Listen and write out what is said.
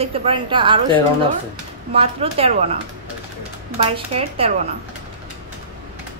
দেখতে পারেন, এটা আরো সুন্দর, মাত্র 13 আনা, 22 ক্যারেট 13 আনা।